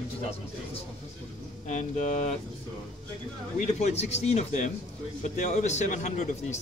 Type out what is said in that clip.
2008. And we deployed 16 of them, but there are over 700 of these.